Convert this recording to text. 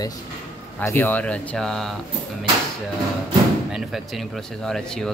आगे और अच्छा means manufacturing process और अच्छी।